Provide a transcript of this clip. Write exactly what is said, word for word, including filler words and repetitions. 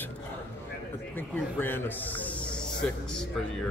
I think we ran a six for your.